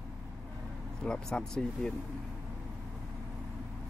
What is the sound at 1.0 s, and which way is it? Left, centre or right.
Speech, centre.